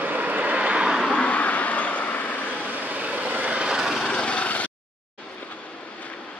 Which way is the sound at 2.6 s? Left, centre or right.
Right.